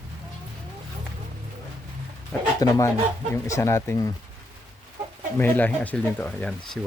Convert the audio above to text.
At ito naman, yung isa nating may lahing asil din to. Ayan, si